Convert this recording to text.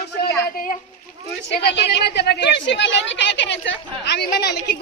तुळशीवाल्यांनी काय करायचं? आम्ही म्हणाले की.